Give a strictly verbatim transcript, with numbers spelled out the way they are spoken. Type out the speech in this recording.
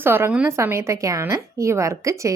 ഉറങ്ങുന്ന സമയത്തൊക്കെയാണ് ഈ വർക്ക്.